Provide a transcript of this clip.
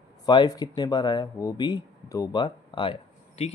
5 कितने बार आया, वो भी 2 बार आया, ठीक है।